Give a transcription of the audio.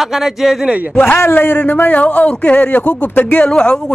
Baaqana jeedinaya. Waxaa la yidhi niman yahow owr ka heeriya ku gubta geel wuxuu ugu.